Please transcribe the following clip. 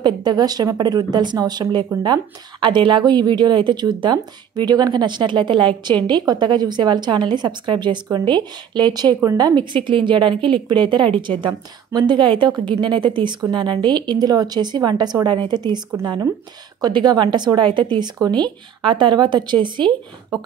పెద్దగా శ్రమపడి రుద్దాల్సిన అవసరం లేకుండా అది ఎలాగో ఈ వీడియోలో అయితే చూద్దాం. వీడియో కనుక నచ్చినట్లయితే లైక్ చేయండి, కొత్తగా చూసే వాళ్ళ ఛానల్ని సబ్స్క్రైబ్ చేసుకోండి. లేట్ చేయకుండా మిక్సీ క్లీన్ చేయడానికి లిక్విడ్ అయితే రెడీ చేద్దాం. ముందుగా అయితే ఒక గిన్నెనైతే తీసుకున్నానండి. ఇందులో వచ్చేసి వంట సోడానైతే తీసుకున్నాను. కొద్దిగా వంట సోడా అయితే తీసుకొని ఆ తర్వాత వచ్చేసి ఒక